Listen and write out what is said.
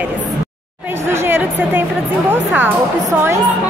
Depende do dinheiro que você tem para desembolsar. Opções.